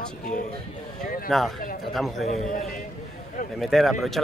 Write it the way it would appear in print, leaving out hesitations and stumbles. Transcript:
Así que nada, tratamos de meter, aprovechar.